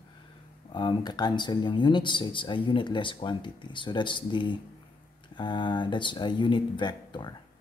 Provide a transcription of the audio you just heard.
Magka-cancel yung units, so it's a unitless quantity. So that's a unit vector.